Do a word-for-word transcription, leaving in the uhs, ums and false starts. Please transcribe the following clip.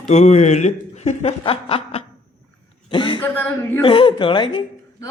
ઓય. બંધ કર તારો વિડીયો. થોડા કે.